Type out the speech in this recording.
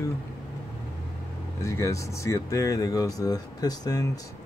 As you guys can see up there, there goes the pistons.